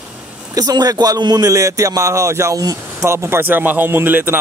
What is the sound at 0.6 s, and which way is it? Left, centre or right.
Speech, right.